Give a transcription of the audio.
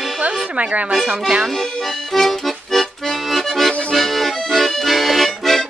Close to my grandma's hometown.